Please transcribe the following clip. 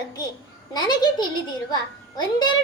ಬಗ್ಗೆ ನನಗೆ ತಿಳಿದಿರುವ ಒಂದೆರಡು.